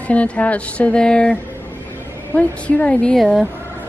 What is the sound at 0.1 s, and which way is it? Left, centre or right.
Speech, centre.